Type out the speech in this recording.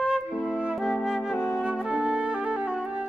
(no speech)